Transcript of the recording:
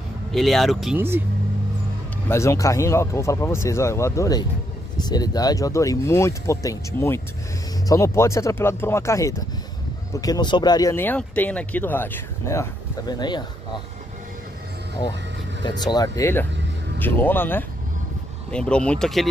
Ele é aro 15, mas é um carrinho, ó, que eu vou falar pra vocês, ó, eu adorei. Sinceridade, eu adorei. Muito potente, muito. Só não pode ser atropelado por uma carreta, porque não sobraria nem a antena aqui do rádio, né? Ó, tá vendo aí, ó? Ó, ó, teto solar dele, ó, de lona, né? Lembrou muito aquele.